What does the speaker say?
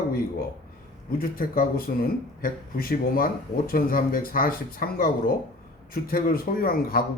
가구이고 무주택 가구 수는 195만 5,343가구로 주택을 소유한 가구